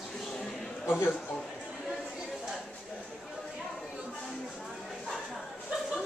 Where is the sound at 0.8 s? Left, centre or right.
Left.